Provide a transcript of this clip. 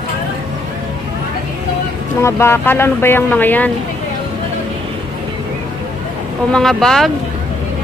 Mga bakal, ano ba yung mga yan? O mga bag.